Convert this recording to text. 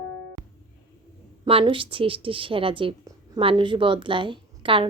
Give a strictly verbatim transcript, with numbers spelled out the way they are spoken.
মানুষ সৃষ্টির সেরা জীব। মানুষ বদলায় কারণ।